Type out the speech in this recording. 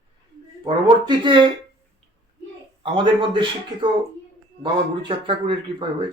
পরবর্তীতে আমাদের মধ্যে শিক্ষিত বাবা গুরুচাঁদ ঠাকুরের কৃপায় হয়েছে।